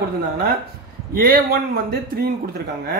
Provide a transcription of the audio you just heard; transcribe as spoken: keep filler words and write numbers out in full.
கொடுத்துருந்தாங்கன்னா ஏ ஒன் வந்து த்ரீன்னு கொடுத்துருக்காங்க.